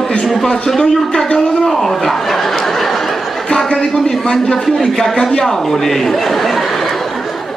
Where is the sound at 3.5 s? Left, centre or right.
Left.